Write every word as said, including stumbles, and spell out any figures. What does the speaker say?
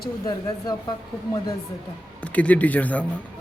उदरगत जावपाक खूब मदत जाता. कितली टिचर्स आहा?